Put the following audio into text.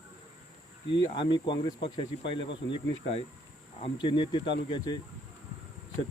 की आम्ही काँग्रेस पक्षाशी पहिल्यापासून एकनिष्ठ आहे. आमचे नेते तालुक्याचे.